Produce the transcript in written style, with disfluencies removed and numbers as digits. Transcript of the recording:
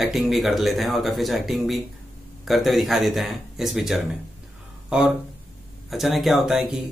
Acting भी कर लेते हैं और काफ़ी अच्छा एक्टिंग भी करते हुए दिखाई देते हैं इस पिक्चर में। और अचानक क्या होता है कि